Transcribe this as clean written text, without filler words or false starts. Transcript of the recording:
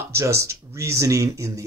Just reasoning in the